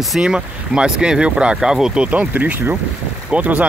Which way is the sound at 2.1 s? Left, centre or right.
Right.